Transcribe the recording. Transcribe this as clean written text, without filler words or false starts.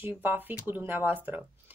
va fi cu dumneavoastră.